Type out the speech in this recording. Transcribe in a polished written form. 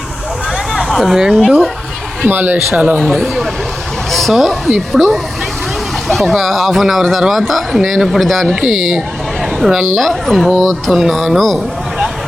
రెండు మలేషియాలో ఉంది. సో ఇప్పుడు ఒక half an hour తర్వాత నేను ఇప్పుడు దానికి వెళ్ళబోతున్నాను.